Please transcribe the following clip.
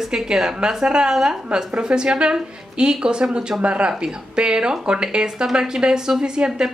Es que queda más cerrada, más profesional y cose mucho más rápido. Pero con esta máquina es suficiente.